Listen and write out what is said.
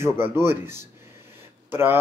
Jogadores para